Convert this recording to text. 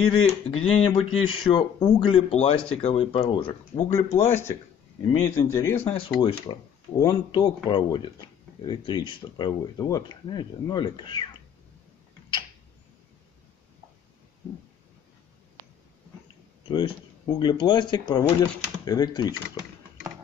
Или где-нибудь еще углепластиковый порожек. Углепластик имеет интересное свойство. Он ток проводит, электричество проводит. Вот, видите, нолик. То есть углепластик проводит электричество.